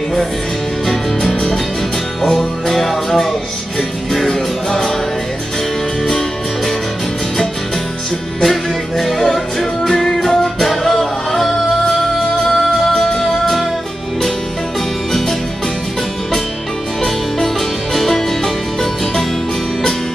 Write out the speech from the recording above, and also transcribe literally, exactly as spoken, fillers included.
Way. Only on us can you rely to make you live a better life.